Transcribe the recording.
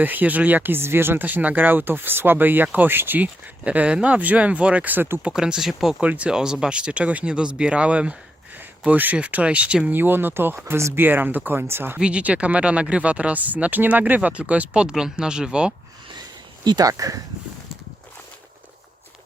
Jeżeli jakieś zwierzęta się nagrały, to w słabej jakości. No a wziąłem worek se tu, pokręcę się po okolicy. O, zobaczcie, czegoś nie dozbierałem, bo już się wczoraj ściemniło, no to zbieram do końca. Widzicie, kamera nagrywa teraz, znaczy nie nagrywa, tylko jest podgląd na żywo. I tak.